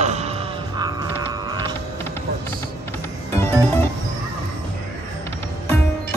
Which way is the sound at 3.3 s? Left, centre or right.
Centre.